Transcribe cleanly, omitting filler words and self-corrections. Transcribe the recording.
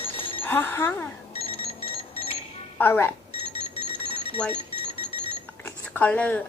ฮ่าฮ่า Alright white color.